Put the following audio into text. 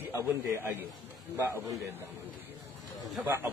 Abin da ya arewa ba abin da ya damu ba.